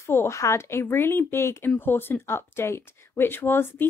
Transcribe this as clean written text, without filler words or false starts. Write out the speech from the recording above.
4 had a really big important update, which was the